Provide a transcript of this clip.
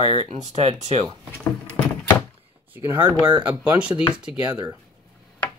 It instead too. So you can hardwire a bunch of these together.